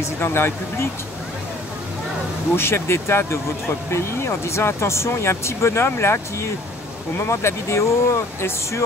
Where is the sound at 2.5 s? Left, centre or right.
Left.